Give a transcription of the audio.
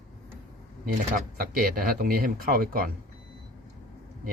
นี่นะครับ สังเกตนะฮะตรงนี้ให้มันเข้าไปก่อน